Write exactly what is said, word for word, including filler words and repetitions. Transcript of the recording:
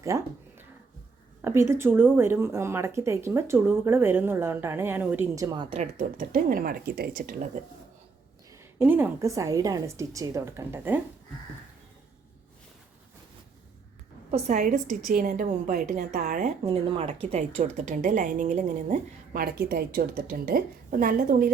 അപ്പോൾ ഇത് ചുളിവ് വരും, മടക്കി തയ്ക്കുമ്പോൾ ചുളിവുകൾ വരും എന്നുള്ളതുകൊണ്ടാണ് ഞാൻ ഒരു ഇഞ്ച് മാത്രം എടുത്ത് കൊടുത്തിട്ട് ഇങ്ങനെ മടക്കി തയ്ച്ചിട്ടുള്ളത്. ഇനി നമുക്ക് സൈഡാണ് സ്റ്റിച്ച് ചെയ്ത് കൊടുക്കേണ്ടത്. അപ്പോൾ സൈഡ് സ്റ്റിച്ച് ചെയ്യുന്നതിന്റെ മുമ്പായിട്ട് ഞാൻ താഴെ ഇങ്ങനെ ഒന്ന് മടക്കി തയ്ച്ചു കൊടുത്തിട്ടുണ്ട്. ലൈനിങ്ങിൽ ഇങ്ങനെ ഒന്ന് മടക്കി തയ്ച്ചു കൊടുത്തിട്ടുണ്ട്. അപ്പോൾ നല്ല തുണിയിൽ